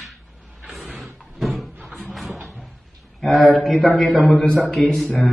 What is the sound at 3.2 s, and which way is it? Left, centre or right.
A man's voice, centre.